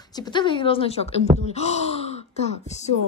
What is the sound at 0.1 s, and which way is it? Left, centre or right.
Speech, centre.